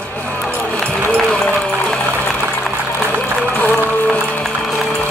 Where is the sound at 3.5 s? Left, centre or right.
Left.